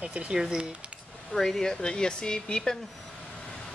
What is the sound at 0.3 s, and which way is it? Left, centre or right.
Speech, centre.